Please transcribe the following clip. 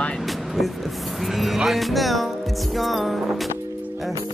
With a feeling now it's gone.